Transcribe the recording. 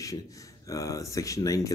Section 9 के।